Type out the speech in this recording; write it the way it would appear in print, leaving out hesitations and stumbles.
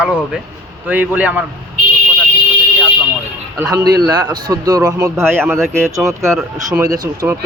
ভালো হবে। তো এই বলে আমার কথা শেষ করতেছি। আসসালামু আলাইকুম। আলহামদুলিল্লাহ, সদ্য রহমত ভাই আমাদেরকে চমৎকার সময় দিয়েছেন, চমৎকার।